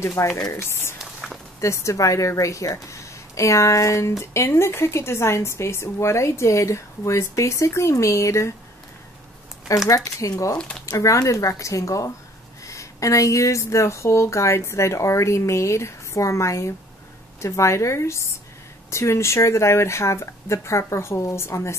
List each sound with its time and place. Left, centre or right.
0.0 s speech: left
0.9 s a sound: centre
1.6 s a woman's voice: left
9.8 s a woman's voice: left